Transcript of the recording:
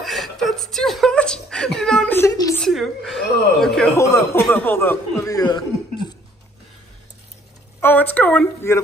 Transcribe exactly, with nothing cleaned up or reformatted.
That's too much. You don't need to. Oh. Okay, hold up, hold up, hold up. Let me, uh... Oh, it's going. You gotta.